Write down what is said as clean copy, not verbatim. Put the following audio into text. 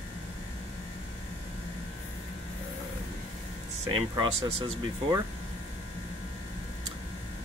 Same process as before.